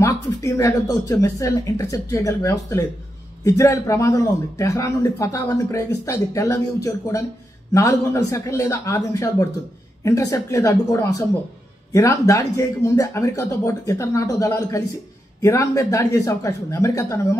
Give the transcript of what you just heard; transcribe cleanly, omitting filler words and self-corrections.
మాక్ 15 వేగంతో వచ్చే మిస్సైల్ని ఇంటర్సెప్ట్ చేయగల వ్యవస్థ లేదు. ఇజ్రాయెల్ ప్రమాదంలో ఉంది. టెహ్రాన్ నుండి ఫతా 1 ప్రయోగిస్తే అది టెల్ అవీవ్ చేరుకోవడానికి 400 సెకండ్లు లేదా 6 నిమిషాలు పడుతుంది. ఇంటర్సెప్ట్ లేదా అడ్డుకోవడం అసంభవం. ఇరాన్ దాడి చేయకముందే అమెరికాతో పాటు ఇతర నాటో దళాలు కలిసి ఇరాన్ మీద దాడి చేసే అవకాశం ఉంది. అమెరికా తన